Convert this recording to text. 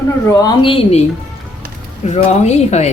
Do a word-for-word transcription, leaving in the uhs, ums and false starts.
কোনো রঙই নেই, রঙই হয়।